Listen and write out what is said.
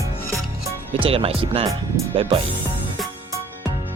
ไว้เจอกันใหม่คลิปหน้า บ๊ายบาย